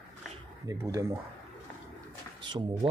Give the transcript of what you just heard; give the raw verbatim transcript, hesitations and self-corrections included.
Не будемо сумувати.